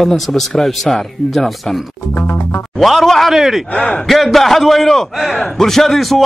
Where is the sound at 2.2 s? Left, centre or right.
Left.